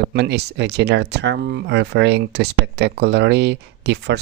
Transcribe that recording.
Is a general term referring to spectacularly diverse.